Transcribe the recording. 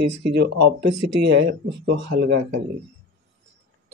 इसकी जो ऑपेसिटी है उसको हल्का कर लीजिए।